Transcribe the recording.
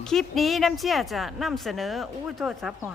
คลิปนี้น้ำเชี่ยจะนำเสนอ อุ้ย โทรศัพท์ฮ้อน